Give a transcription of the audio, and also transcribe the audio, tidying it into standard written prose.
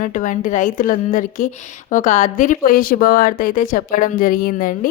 ఉన్నటువంటి రైతులందరికీ ఒక అద్దిరిపోయే శుభవార్త అయితే చెప్పడం జరిగిందండి.